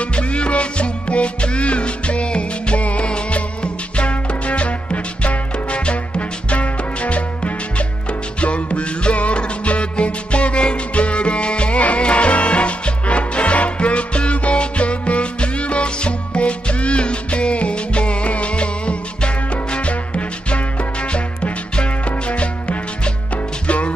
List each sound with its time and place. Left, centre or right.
0.0 s music: left